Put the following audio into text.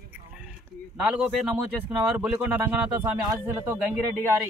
నాలుగో పేరు నమోదు చేసుకున్న వారు బొల్లికొండ రంగనాథ స్వామి ఆశీస్సులతో గంగిరెడ్డి గారి.